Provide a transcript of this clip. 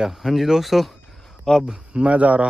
हाँ जी दोस्तों, अब मैं जा रहा।